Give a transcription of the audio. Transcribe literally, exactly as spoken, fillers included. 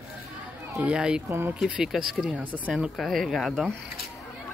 E aí como que fica as crianças sendo carregadas, ó.